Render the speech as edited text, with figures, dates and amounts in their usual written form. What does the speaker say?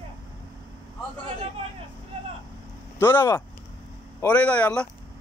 Dur ama. Orayı da ayarla.